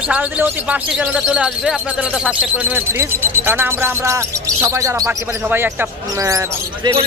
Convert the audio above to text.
Search দিলে অতি পাশে চ্যানেলটা চলে আসবে, আপনার চ্যানেলটা সাবস্ক্রাইব করে নেবেন প্লিজ, কারণ আমরা সবাই যারা পাখি পালি সবাই একটা প্রেমী।